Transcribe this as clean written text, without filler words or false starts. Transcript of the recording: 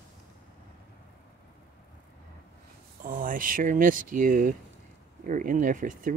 Oh, I sure missed you. You were in there for 3.